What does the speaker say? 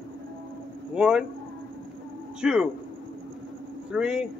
1, 2, 3.